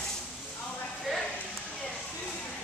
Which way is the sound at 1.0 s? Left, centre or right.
Centre.